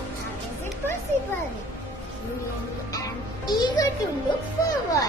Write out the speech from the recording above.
How is it possible? Really am eager to look forward.